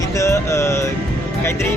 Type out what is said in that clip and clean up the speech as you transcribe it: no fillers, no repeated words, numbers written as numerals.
इथं काहीतरी.